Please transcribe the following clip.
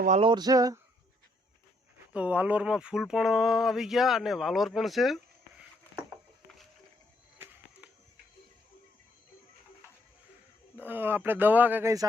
વાલોર છે, તો વાલોરમાં ફૂલ પણ આવી ગયા અને વાલોર પણ છે. આપણે દવા કે કંઈ.